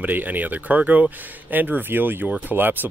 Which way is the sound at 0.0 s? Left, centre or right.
Right.